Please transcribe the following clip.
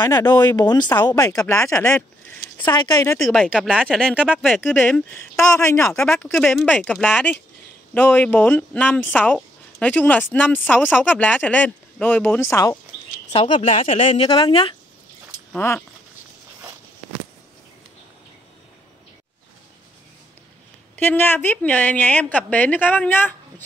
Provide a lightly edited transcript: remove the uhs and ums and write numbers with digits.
Là đôi 4, 6, 7 cặp lá trở lên. Size cây nó từ 7 cặp lá trở lên, các bác về cứ đếm to hay nhỏ các bác cứ đếm 7 cặp lá đi. Đôi 4, 5, 6. Nói chung là 5, 6, 6 cặp lá trở lên. Đôi 4, 6. 6 cặp lá trở lên nha các bác nhá. Đó. Thiên Nga VIP nhà em cập bến nha các bác nhá.